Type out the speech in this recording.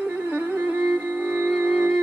(no speech)